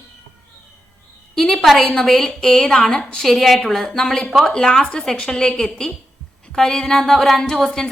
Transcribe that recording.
ഇനി പറയുന്നവയിൽ ഏതാണ് ശരിയായിട്ടുള്ളത്? നമ്മളിപ്പോൾ ലാസ്റ്റ് സെക്ഷനിലേക്ക് എത്തി. കാര്യം ഇതിനകത്ത് ഒരു 5 ക്വസ്റ്റ്യൻസ്.